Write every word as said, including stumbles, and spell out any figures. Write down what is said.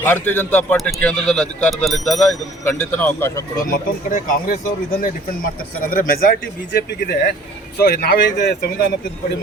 ಭಾರತೀಯ ಜನತಾ ಪಾರ್ಟಿ ಕೇಂದ್ರದಲ್ಲಿ ಅಧಿಕಾರದಲ್ಲಿದ್ದಾಗ ಇದಕ್ಕೆ ಖಂಡಿತ ನಾವು ಅವಕಾಶ ಕೊಡೋದಿಲ್ಲ. ಮತ್ತೊಂದು ಕಡೆ ಕಾಂಗ್ರೆಸ್ ಅವರು ಇದನ್ನೇ ಡಿಫೆಂಡ್ ಮಾಡ್ತಾರೆ ಸರ್. ಅಂದ್ರೆ ಮೆಜಾರಿಟಿ ಬಿಜೆಪಿಗಿದೆ, ಸೊ ನಾವೇ ಸಂವಿಧಾನ ತಿದ್ದುಪಡಿ.